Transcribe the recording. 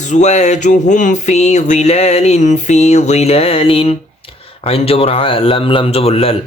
আজওয়াজুহুম ফি যিলালিন ফি যিলালিন। আইন জবর আ, লাম লাম জবর লাল।